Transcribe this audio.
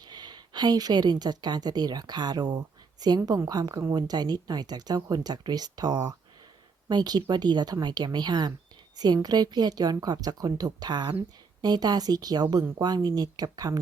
ให้เฟรินจัดการจะดีเหรอคาโร เสียงบ่งความกังวลใจนิดหน่อยจากเจ้าคนจากริสทอร์ ไม่คิดว่าดีแล้วทำไมแกไม่ห้าม เสียงเครียดๆย้อนกลับจากคนถูกถาม ในตาสีเขียวบึ่งกว้างนิดๆกับคำ